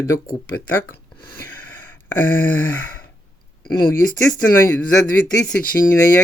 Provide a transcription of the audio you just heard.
Докупи, так? Ну, естественно, за 2000 ні на.